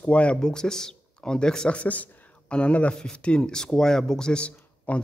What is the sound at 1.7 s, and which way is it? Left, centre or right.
Speech, left.